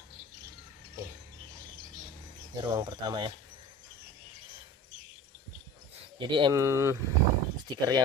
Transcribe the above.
Nih, ini ruang pertama ya. Jadi stiker yang